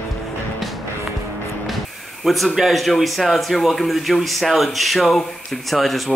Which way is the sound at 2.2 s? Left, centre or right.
Centre.